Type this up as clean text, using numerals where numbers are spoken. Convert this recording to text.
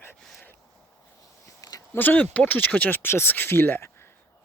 Możemy poczuć chociaż przez chwilę.